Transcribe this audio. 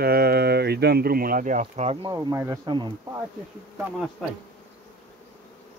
Îi dăm drumul la diafragmă, îl mai lăsăm în pace și cam asta e.